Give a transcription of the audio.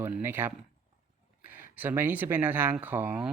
นนะครับ ส่วนใบนี้จะเป็นแนวทางของ